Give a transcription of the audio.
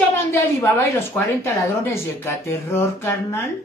Ya mandé a Alibaba y los 40 ladrones de Caterror, carnal.